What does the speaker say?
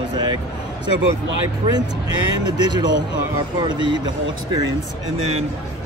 Mosaic. So both live print and the digital are part of the whole experience. And then